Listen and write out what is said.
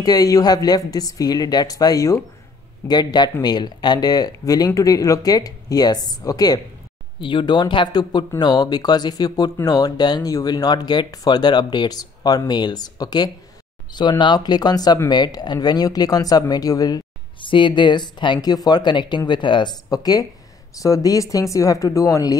You have left this field, that's why you get that mail. And willing to relocate, yes. Okay, you don't have to put no, because if you put no, then you will not get further updates or mails. Okay, so now click on submit, and when you click on submit, you will see this, thank you for connecting with us. Okay, so these things you have to do only.